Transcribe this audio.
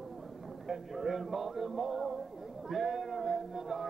And you're in Baltimore, dinner in the dark.